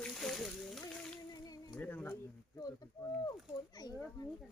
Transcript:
เดี๋ยวทางหลัง โคนตะปูโคนไหน